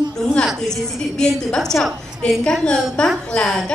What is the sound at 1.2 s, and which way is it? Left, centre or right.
A woman's voice, centre.